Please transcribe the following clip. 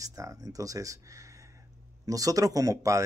Entonces, nosotros como padres,